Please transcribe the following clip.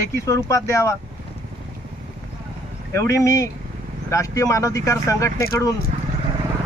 लेखी स्वरूपात द्यावा, एवढी मी राष्ट्रीय मानवाधिकार संघटनेकडून.